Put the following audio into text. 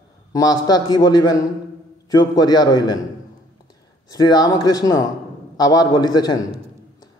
Master কি বলিবেন, চুপ করিয়া রহিলেন। শ্রীরামকৃষ্ণ আবার বলিতেছেন।